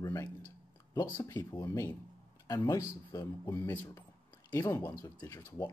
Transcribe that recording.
Remained. Lots of people were mean, and most of them were miserable, even ones with digital watches.